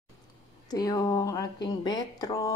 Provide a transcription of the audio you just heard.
Ito yung aking bedroom.